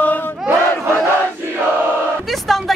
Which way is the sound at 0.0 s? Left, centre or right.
Left.